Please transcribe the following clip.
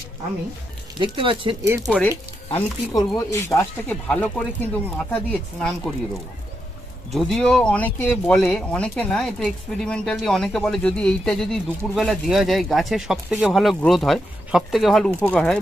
আমি দেখতে পাচ্ছেন, এরপরে আমি কি করব, এই গাছটাকে ভালো করে কিন্তু মাথা দিয়ে স্নান করিয়ে দেবো। যদিও অনেকে বলে, অনেকে না, এটা এক্সপেরিমেন্টালি অনেকে বলে যদি এইটা যদি দুপুরবেলা দেওয়া যায় গাছের সবথেকে ভালো গ্রোথ হয়, সবথেকে ভালো উপকার হয়।